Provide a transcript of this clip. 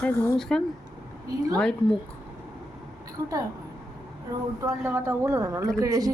তাই তো মুস্কান, হোয়াইট মুখ। কোথায় হয়? উল্টো পাল্টা কথা বলো না, নাহলে।